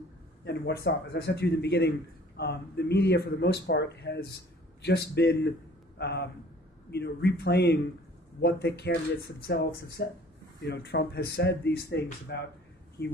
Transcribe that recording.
and what's not. As I said to you in the beginning, the media, for the most part, has just been, replaying what the candidates themselves have said. You know, Trump has said these things about he